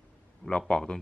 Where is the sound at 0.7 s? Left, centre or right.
Centre.